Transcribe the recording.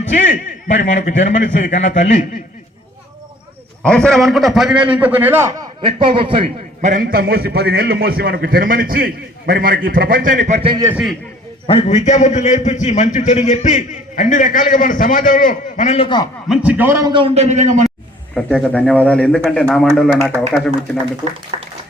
మరి మనకు జన్మనిస్తుంది కన్న తల్లి. అవసరం అనుకుంటే 10 నెలలు ఇంకొక నెల ఎక్కువ వస్తుంది. మరి ఎంత మోసి 10 నెలలు మోసి మనకు జన్మనిచ్చి మరి మనకి ప్రపంచాన్ని పరిచయం చేసి మనకు విద్యాబుద్ధులు నేర్పించి మంచి చెడు చెప్పి అన్ని రకాలుగా మన సమాజంలో మనల్ని ఒక మంచి గౌరవంగా ఉండే విధంగా మన ప్రత్యేక ధన్యవాదాలు. ఎందుకంటే నా మండలంలో నాకు అవకాశం ఇచ్చినందుకు.